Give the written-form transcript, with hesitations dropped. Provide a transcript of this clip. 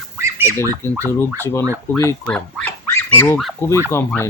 এদের কিন্তু রোগ জীবাণু খুবই কম, রোগ খুবই কম হয়।